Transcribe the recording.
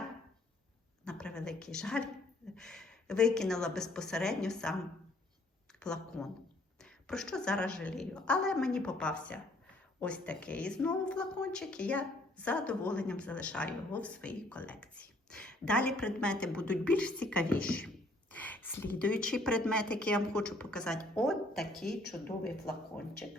На превеликий жаль, викинула безпосередньо сам флакон. Про що зараз жалію. Але мені попався ось такий знову флакончик, і я з задоволенням залишаю його в своїй колекції. Далі предмети будуть більш цікавіші. Слідуючий предмет, який я вам хочу показати, от такий чудовий флакончик.